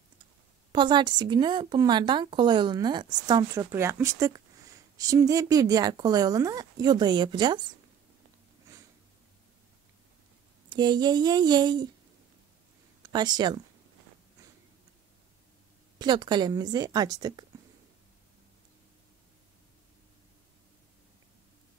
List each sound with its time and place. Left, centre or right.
0.7 s speech: centre
10.7 s speech: centre
13.0 s speech: centre
16.0 s speech: centre